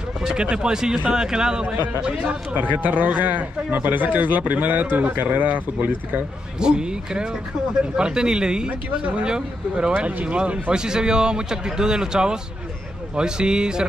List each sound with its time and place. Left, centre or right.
0.3 s speech: right
2.5 s speech: right
6.6 s speech: right
8.6 s speech: right
9.2 s speech: right
9.9 s speech: right
10.7 s speech: centre